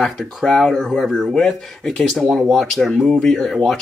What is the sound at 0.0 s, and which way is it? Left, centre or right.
Speech, centre.